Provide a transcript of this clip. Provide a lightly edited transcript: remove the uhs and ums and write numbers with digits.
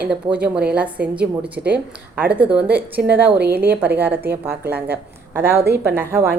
இந்த பூஜை முறையெல்லாம் செஞ்சு முடிச்சுட்டு அடுத்தது வந்து சின்னதாக ஒரு எளிய பரிகாரத்தையும் பார்க்கலாங்க. அதாவது இப்போ நகை வாங்கி